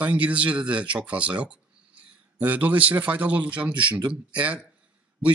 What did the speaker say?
İngilizce'de de çok fazla yok. Dolayısıyla faydalı olacağını düşündüm. Eğer bu